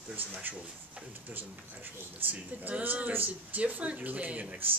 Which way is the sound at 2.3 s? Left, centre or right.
Right.